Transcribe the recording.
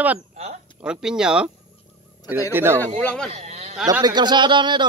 Bad. Orang pinya oh. Tino tino. Kulang man. Daplig kalsada na idol.